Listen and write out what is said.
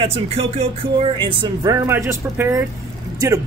Got some coco coir and some verm I just prepared. Did a